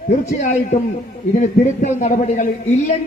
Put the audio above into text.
തീർച്ചയായിട്ടും ഇതിന് തിരുത്തൽ നടപടികൾ ഇല്ലെങ്കിൽ.